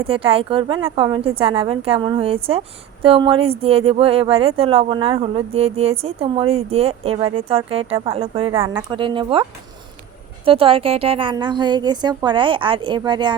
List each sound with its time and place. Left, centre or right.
0.1 s speech: right